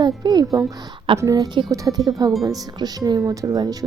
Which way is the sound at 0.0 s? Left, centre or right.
Right.